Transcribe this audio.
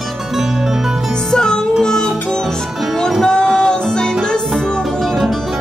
São loucos como nós ainda somos.